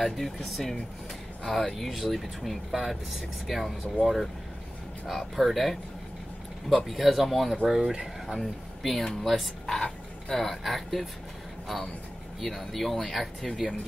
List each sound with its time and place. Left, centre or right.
0.0 s speech: centre
6.9 s speech: centre
8.4 s speech: centre
9.8 s a sound: left
10.3 s speech: centre